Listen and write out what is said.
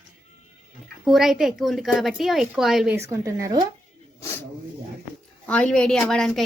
కూర అయితే ఎక్కువ ఉంది కాబట్టి ఎక్కువ ఆయిల్ వేసుకుంటున్నారు. ఆయిల్ వేడి అవ్వడానికి.